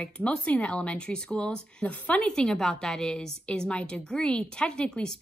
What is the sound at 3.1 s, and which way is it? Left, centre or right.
A woman's voice, centre.